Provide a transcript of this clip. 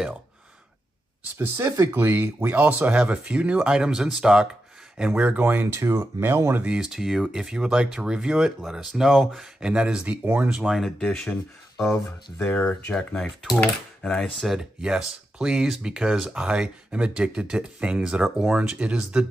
Specifically, we also have a few new items in stock, and we're going to mail one of these to you. If you would like to review it, let us know. And that is the Orangeline edition of their jackknife tool. And I said, yes, please, because I am addicted to things that are orange. It is the